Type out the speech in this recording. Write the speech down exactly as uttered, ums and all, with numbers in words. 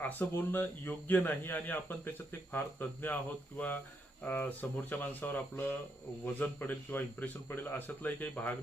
असं बोलणं योग्य नाही आणि आपण त्याच्यातले फार तज्ज्ञ आहोत किंवा अ, समोरच्या माणसावर आपलं वजन पडेल किंवा इम्प्रेशन पडेल अशातलाही काही भाग.